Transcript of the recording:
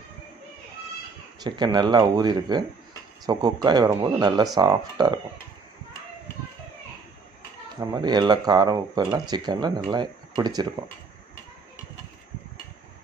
Chicken நல்லா ஊறி இருக்குது. ஸோ குக்காகி வரும்போது நல்லா சாஃப்டாக இருக்கும். இந்த மாதிரி எல்லா காரம் உப்பு எல்லாம் சிக்கனில் நல்லா பிடிச்சிருக்கும்.